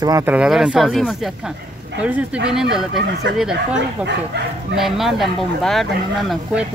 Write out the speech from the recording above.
Se van a trasladar Ya entonces. Salimos de acá. Por eso estoy viniendo a la Defensoría del Pueblo, porque me mandan bombardas, me mandan cohetes.